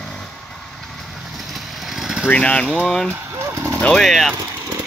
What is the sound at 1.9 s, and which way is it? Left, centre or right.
Vehicle, centre.